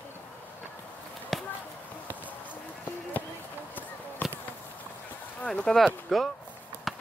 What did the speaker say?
All right, look at that. Go.